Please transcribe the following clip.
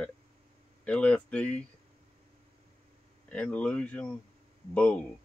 LFD Andalusian Bull.